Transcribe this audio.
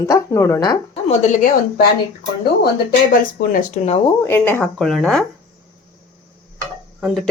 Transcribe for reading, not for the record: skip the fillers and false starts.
ಅಂತ ನೋಡೋಣ. ಮೊದಲಿಗೆ ಒಂದು ಪ್ಯಾನ್ ಇಟ್ಕೊಂಡು 1 ಟೇಬಲ್ ಸ್ಪೂನ್ ಅಷ್ಟು ನಾವು ಎಣ್ಣೆ ಹಾಕ್ಕೊಳ್ಳೋಣ. 1.